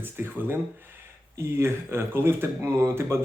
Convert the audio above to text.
30 хвилин. І коли ти